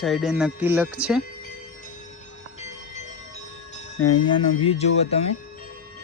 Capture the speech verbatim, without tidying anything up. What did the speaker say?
સાઈડે નક્કી લક છે ને અહીંયાનો વ્યૂ જુઓ તમે.